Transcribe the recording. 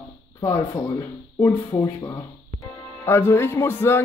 Qualvoll und furchtbar. Also ich muss sagen,